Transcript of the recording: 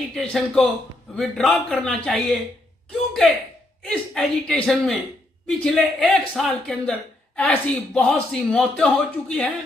Agitation को withdraw करना चाहिए, क्योंकि इस एजिटेशन में पिछले एक साल के अंदर ऐसी बहुत सी मौतें हो चुकी हैं।